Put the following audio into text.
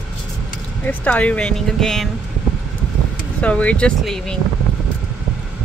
It started raining again, so we're just leaving.